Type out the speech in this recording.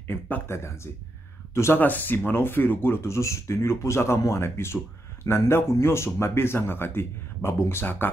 Impact ya danger. Tozaka nsima na Ferre Gola, tozosoutenir mpo ozaka mwana na biso. Na ndako nyonso mabe ezangaka te, babongisaka.